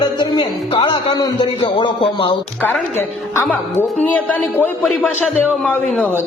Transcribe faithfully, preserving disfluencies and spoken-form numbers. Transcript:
દરમિયાન કાળા કાનૂન તરીકે ઓળખવામાં આવતું, કારણ કે આમાં ગોપનીયતાની કોઈ પરિભાષા દેવામાં આવી ન હતી.